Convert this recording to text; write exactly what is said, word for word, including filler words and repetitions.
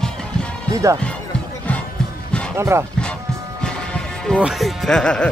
Ida. Andra.